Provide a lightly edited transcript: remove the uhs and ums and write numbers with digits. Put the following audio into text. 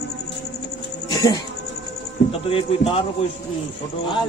तब तक ये कोई तार कोई छोटो।